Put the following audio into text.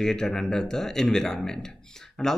Created under the environment. And